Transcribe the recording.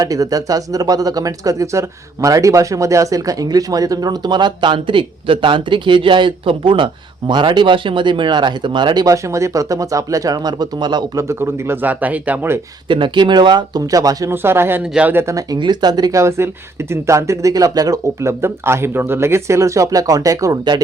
तर त्याच्या संदर्भात आता कमेंट्स करतील, सर, मराठी भाषेमध्ये असेल का इंग्लिशमध्ये? तर मित्रांनो, तुम्हाला तांत्रिक, तर तांत्रिक हे जे आहे संपूर्ण मराठी भाषेमध्ये मिळणार आहे. तर मराठी भाषेमध्ये प्रथमच आपल्या चॅनलमार्फत तुम्हाला उपलब्ध करून दिलं जात आहे, त्यामुळे ते नक्की मिळवा, तुमच्या भाषेनुसार आहे. आणि ज्या विद्यार्थ्यांना इंग्लिश तांत्रिक हवं असेल ते तांत्रिक देखील आपल्याकडे उपलब्ध आहे. मित्रांनो, तर लगेच सेलरशी आपल्या कॉन्टॅक्ट करून त्या.